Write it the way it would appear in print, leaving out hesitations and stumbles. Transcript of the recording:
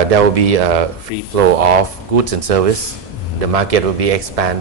There will be a free flow of goods and service. The market will be expanded.